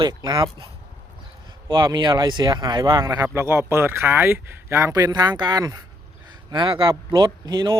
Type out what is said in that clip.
เหล็กนะครับ ว่ามีอะไรเสียหายบ้างนะครับ แล้วก็เปิดขายอย่างเป็นทางการ นะฮะกับรถฮีโน่